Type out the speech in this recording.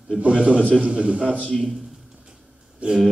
Powiatowe Centrum Edukacji.